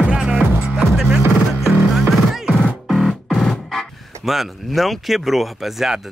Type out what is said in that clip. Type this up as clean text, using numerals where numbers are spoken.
Quebrar não, hein? Tá tremendo tudo aqui, ó. Vai cair. Mano, não quebrou, rapaziada.